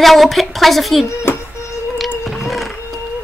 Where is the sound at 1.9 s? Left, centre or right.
Centre.